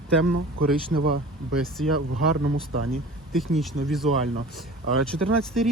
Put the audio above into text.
Темно-коричнева бестія в гарному стані, технічно, візуально. 14.